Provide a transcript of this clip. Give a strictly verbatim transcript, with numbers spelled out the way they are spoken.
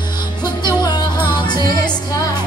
Put the world on the sky.